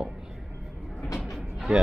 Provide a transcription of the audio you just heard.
Yeah.